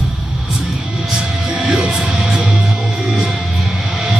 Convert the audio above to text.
(no speech)